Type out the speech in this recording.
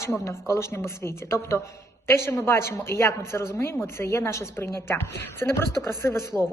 В навколишньому світі. Тобто те, що ми бачимо і як ми це розуміємо, це є наше сприйняття. Це не просто красиве слово.